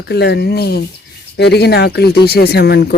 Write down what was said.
ఆకులన్నీ పెరిగిన ఆకులు తీసేసామనుకో.